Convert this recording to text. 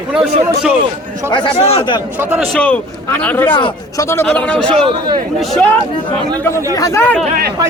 1600, 1700, 1800, 17 বলো 1800, 1900, 2000।